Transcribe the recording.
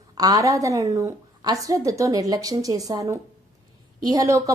ఆరాధనలను అశ్రద్ధతో నిర్లక్ష్యం చేశాను. ఇహలోక.